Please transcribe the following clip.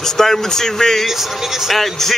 Steiny TV at G.